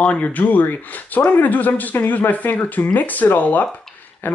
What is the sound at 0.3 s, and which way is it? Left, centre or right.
Speech, left.